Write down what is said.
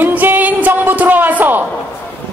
문재인 정부 들어와서.